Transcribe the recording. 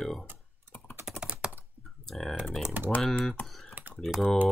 Name 1 그리고.